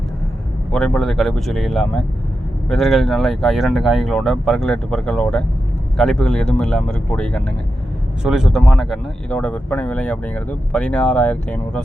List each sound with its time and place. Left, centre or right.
0.7 s speech: centre